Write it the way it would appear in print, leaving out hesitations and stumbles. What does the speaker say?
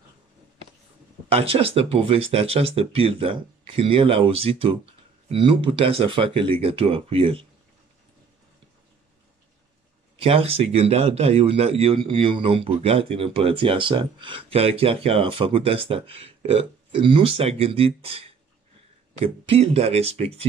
Această poveste, această pildă, când el a auzit-o, nu putea să facă legătura cu el. Chiar se gândea, da, e un om bogat în împărăția sa, care chiar a făcut asta. Nu s-a gândit că pilda respectivă